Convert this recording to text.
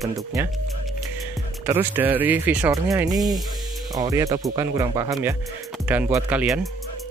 Bentuknya. Terus dari visornya ini ori atau bukan kurang paham ya. Dan buat kalian